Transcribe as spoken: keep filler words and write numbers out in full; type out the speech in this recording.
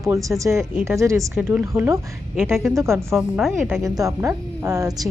বলছে যে এটা যে রিস্কেডিউল হলো এটা কিন্তু কনফার্ম নয়, এটা কিন্তু আপনার।